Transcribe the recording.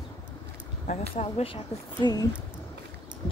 Like I said, I wish I could see.